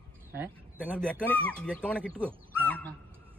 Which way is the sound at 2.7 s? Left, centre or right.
Centre.